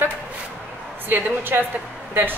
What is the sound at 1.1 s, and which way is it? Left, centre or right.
A woman's voice, right.